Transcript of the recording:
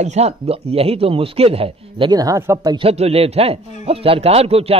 पैसा यही तो मुश्किल है, लेकिन हाँ सब पैसा तो लेते हैं और सरकार को।